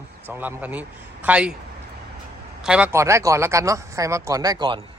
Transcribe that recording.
สองลำคันนี้ ใครมาก่อนได้ก่อนแล้วกันเนาะใครมาก่อนได้ก่อน